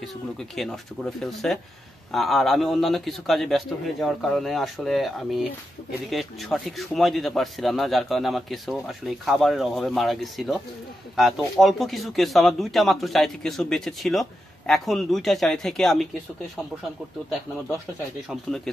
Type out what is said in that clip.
কেঁচোগুলোকে খেয়ে নষ্ট করে ফেলছে। আর আমি অন্যান্য কিছু কাজে ব্যস্ত হয়ে যাওয়ার কারণে আসলে আমি এদিকে সঠিক সময় দিতে পারছিলাম না, যার কারণে আমার কেঁচো আসলে খাবারের অভাবে মারা গেছিল। তো অল্প কিছু কেঁচো, আমার দুইটা মাত্র চারিতে কেঁচো বেঁচে ছিল। এখন দুইটা চারি থেকে আমি কেঁচোকে সম্প্রসারণ করতে করতে এখন আমার 10টা চারিতে সম্পূর্ণ।